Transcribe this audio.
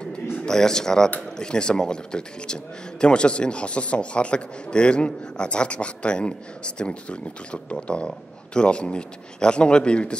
Даяарч гараад эхнээсээ Монгол нэвтрээд эхэлж байна. Тийм учраас энэ хосолсон ухаалаг дээр нь зардал багатай энэ системийн нэвтрүүлэлтүүд одоо төр олон нийт, ялангуяа би иргэдээс.